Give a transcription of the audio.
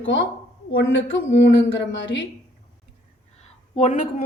இருக்கும். 1க்கு 3ங்கிற மாதிரி. 1க்கு.